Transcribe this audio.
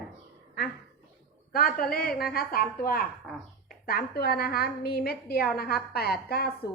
อ่ะก็ตัวเลขนะคะสามตัว อ่ะ สามตัวนะคะ มีเม็ดเดียวนะคะ890